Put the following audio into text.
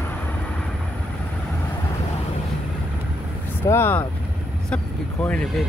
Stop. Stop recording a video.